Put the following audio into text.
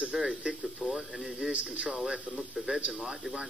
A very thick report and you use Control F and look for Vegemite, you won't.